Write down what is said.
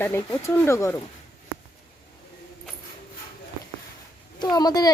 নেই, প্রচণ্ড গরম। তো আমাদের।